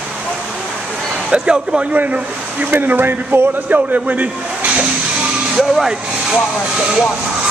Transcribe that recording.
Let's go. Come on. You've been in the rain before. Let's go there, Wendy. You're all right. Walk, walk.